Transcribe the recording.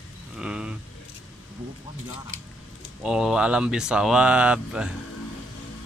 Kupu-kupu kan jarang. Oh, alam bisawab.